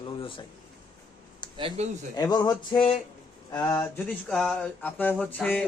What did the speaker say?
এবং হচ্ছে যদি আপনার হচ্ছে।